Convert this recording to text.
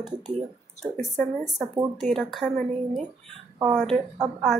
होती है। तो इस समय सपोर्ट दे रखा है मैंने इन्हें। और अब।